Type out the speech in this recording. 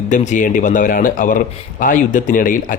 യുദ്ധം ചെയ്യേണ്ടി വന്നവരാണ് അവർ. ആ യുദ്ധത്തിനിടയിൽ.